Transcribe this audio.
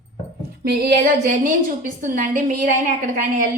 మీ ఏదో జర్నీని చూపిస్తుందండి. మీరైనా ఎక్కడికైనా.